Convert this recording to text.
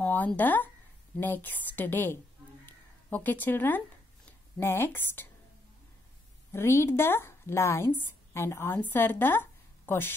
On the next day. Okay, children. Next, read the lines and answer the question.